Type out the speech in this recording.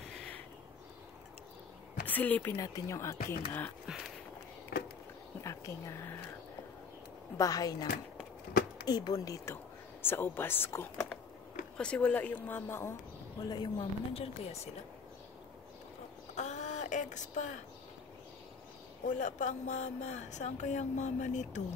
Silipin natin yung aking bahay ng ibon dito sa ubas ko. Kasi wala yung mama, oh. Wala yung mama. Nandyan kaya sila? Ah, eggs pa. Wala pa ang mama. Saan kaya ang mama nito?